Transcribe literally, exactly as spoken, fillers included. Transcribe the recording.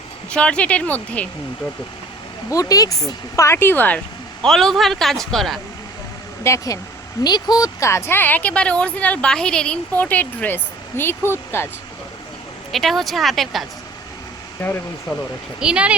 জর্জেটের মধ্যে। হুম, georgette. Boutiques party wear, all over কাজ করা। দেখেন, নিখুঁত কাজ, হ্যাঁ, একেবারে অরিজিনাল বাহিরের ইম্পোর্টেড ড্রেস, নিখুঁত কাজ। এটা হচ্ছে হাতের কাজ। ইনার এবং সালোয়ার একসাথে। ইনার।